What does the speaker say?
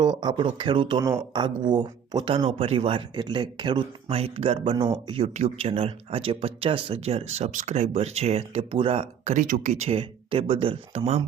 આપણો ખેડૂતોનો આગવો પોતાનો પરિવાર એટલે ખેડૂત માહિતગાર બનો યુટ્યુબ ચેનલ આજે 50,000 સબસ્ક્રાઈબર છે તે પૂરા કરી ચૂકી છે. તે બદલ તમામ.